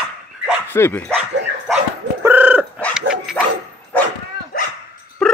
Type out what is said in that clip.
Sleepy.